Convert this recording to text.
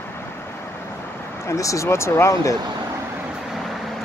And this is what's around it.